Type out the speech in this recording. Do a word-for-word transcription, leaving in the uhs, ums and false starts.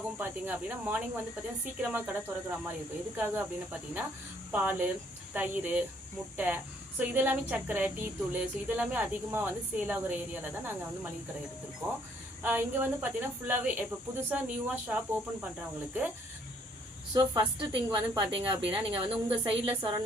பார்த்தீங்க அப்படின்னா மார்னிங் வந்து பார்த்தீங்கன்னா சீக்கிரமாக கடை திறக்கிற மாதிரி இருக்கும். எதுக்காக அப்படின்னு பார்த்தீங்கன்னா பால், தயிர், முட்டை, ஸோ இதெல்லாமே, சர்க்கரை, டீ தூள், ஸோ இதெல்லாமே அதிகமாக வந்து சேல் ஆகுற ஏரியாவில் தான் நாங்கள் வந்து மளிகை கடை எடுத்திருக்கோம். இங்கே வந்து பார்த்தீங்கன்னா ஃபுல்லாகவே இப்போ புதுசாக நியூவாக ஷாப் ஓப்பன் பண்ணுறவங்களுக்கு, so first thing வந்து பார்த்தீங்க அப்படின்னா நீங்கள் வந்து உங்கள் சைடில் சரௌண்டிங்.